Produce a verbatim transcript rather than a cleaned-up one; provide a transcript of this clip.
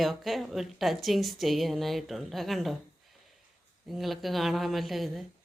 ഒക്കെ ഒരു ടച്ചിങ്സ് ചെയ്യാനായിട്ടുണ്ട്. കണ്ടോ, നിങ്ങൾക്ക് കാണാമല്ലോ ഇത്.